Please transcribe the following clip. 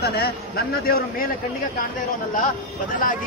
ನನ್ನ ದೇವರು ಮೇಲೆ ಕಣ್ಣಿಗೆ ಕಾಣದೇ ಇರೋನಲ್ಲ, ಬದಲಾಗಿ.